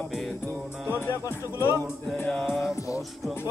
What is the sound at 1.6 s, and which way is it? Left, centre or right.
Speech, left.